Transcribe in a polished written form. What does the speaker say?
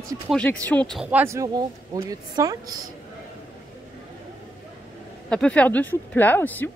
Petite projection, 3 € au lieu de 5. Ça peut faire dessous de plat aussi.